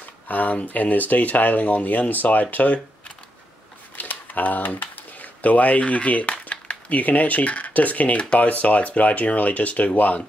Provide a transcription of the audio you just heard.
And there's detailing on the inside too. The way you can actually disconnect both sides, but I generally just do one.